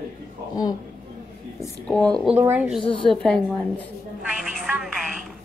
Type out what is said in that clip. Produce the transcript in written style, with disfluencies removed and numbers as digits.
Score. Well, the Rangers is the Penguins. Maybe someday.